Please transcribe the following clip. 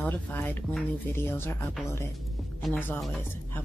Notified when new videos are uploaded. And as always, have